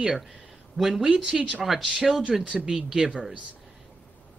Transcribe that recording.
When we teach our children to be givers,